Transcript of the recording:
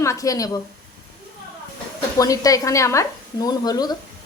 মাখিয়ে নেব। তো পনিরটা এখানে আমার নুন হলুদ।